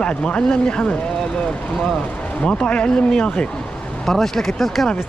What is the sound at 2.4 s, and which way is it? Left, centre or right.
Speech, left.